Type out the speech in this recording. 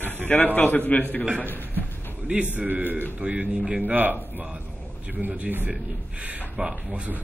キャラクターを説明してください。リースという人間が、まあ、自分の人生に、まあ、もうすぐ。